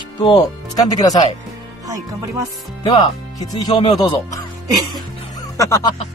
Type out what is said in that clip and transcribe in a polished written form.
符を掴んでください。はい、頑張ります。では、決意表明をどうぞ。